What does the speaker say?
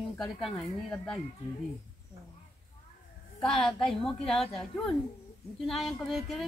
Nkare kang'ainire baiti mbili. Kaimokire agoteba, June, inchu naye nkobekere.